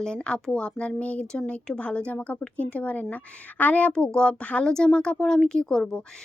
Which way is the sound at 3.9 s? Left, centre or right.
Centre.